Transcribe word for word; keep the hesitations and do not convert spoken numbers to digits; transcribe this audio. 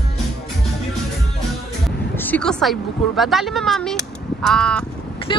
Shiko sa i bukur, ba dali me mami. A, ktheu.